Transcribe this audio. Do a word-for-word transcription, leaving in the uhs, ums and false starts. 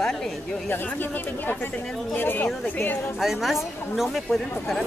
Vale, yo, y además no, no tengo por qué tener miedo, miedo de que además no me pueden tocar a